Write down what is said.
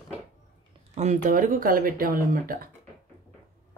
అంతవరకు కలబెట్టామన్నమాట.